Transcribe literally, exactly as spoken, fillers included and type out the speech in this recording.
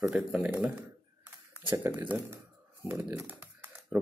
Rotate பண்ணிங்கன்னா checker design முடிஞ்சது.